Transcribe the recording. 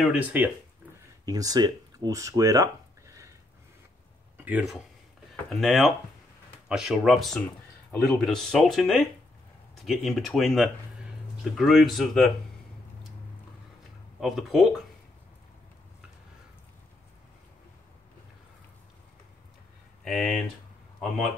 Here it is here. You can see it all squared up. Beautiful. And now I shall rub a little bit of salt in there to get in between the grooves of the pork. And I might